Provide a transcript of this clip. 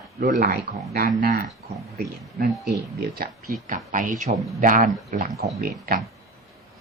ลวดลายของด้านหน้าของเหรียญนั่นเอง เดี๋ยวจะพลิกกลับไปให้ชมด้านหลังของเหรียญกัน